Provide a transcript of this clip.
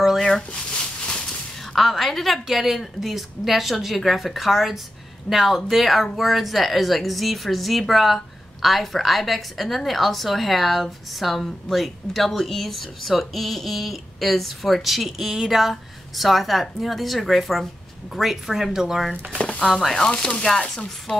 Earlier. I ended up getting these National Geographic cards. Now, they are words that is like Z for zebra, I for ibex, and then they also have some like double E's, so EE is for cheetah. So I thought, you know, these are great for him, great for him to learn. I also got some